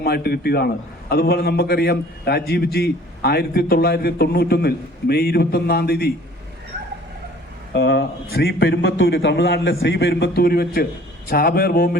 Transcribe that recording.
കിട്ടിയതാണ്. അതുപോലെ നമുക്കറിയാം, രാജീവ് ജി 1991 മെയ് 21-ാം തീയതി ശ്രീ പെരുമ്പത്തൂര്, തമിഴ്നാട്ടിലെ ശ്രീ പെരുമ്പത്തൂര് വെച്ച് ചാവേർ ബോംബിന്.